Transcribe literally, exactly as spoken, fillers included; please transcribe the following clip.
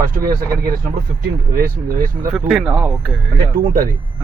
First gear, second gear వేసినప్పుడు fifteen race race మీద fifteen, okay. అంటే టూ ఉంటుంది.